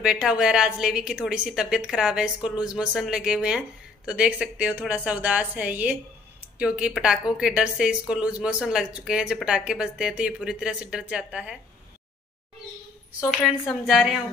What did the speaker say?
बैठा हुआ है। राजलेवी की थोड़ी सी तबीयत खराब है, इसको लूज मोशन लगे हुए हैं, तो देख सकते हो थोड़ा सा उदास है ये, क्योंकि पटाखों के डर से इसको लूज मोशन लग चुके हैं। जब पटाखे बजते हैं तो ये पूरी तरह से डर जाता है। सो फ्रेंड्स, हम जा रहे हैं।